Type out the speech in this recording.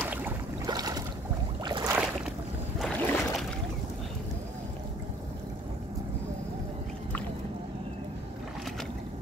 (no speech)